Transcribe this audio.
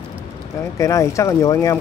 Đấy, cái này chắc là nhiều anh em.